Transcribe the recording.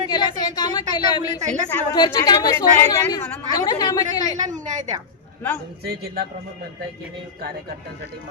केल्या, सगळे कामं केले आम्ही. घरचे कामं सोडून आम्ही एवढे कामं केले. न्याय द्या. तुमचे जिल्हा प्रमुख म्हणताय की मी कार्यकर्त्यांसाठी.